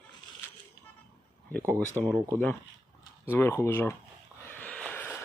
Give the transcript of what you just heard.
Якогось там року, да? Зверху лежав.